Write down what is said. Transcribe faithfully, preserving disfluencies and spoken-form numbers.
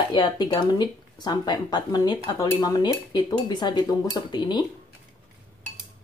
Ya, tiga menit sampai empat menit atau lima menit itu bisa ditunggu seperti ini.